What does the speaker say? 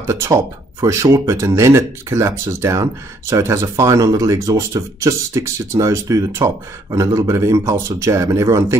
The top for a short bit and then it collapses down. So it has a final little exhaustive, just sticks its nose through the top on a little bit of impulsive jab, and everyone thinks